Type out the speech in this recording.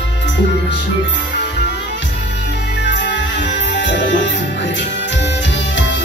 Una razón para amarte, mujer.